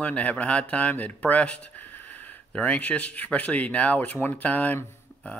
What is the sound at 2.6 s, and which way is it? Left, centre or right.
Speech, centre.